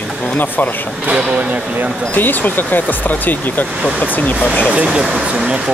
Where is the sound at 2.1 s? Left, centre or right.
Left.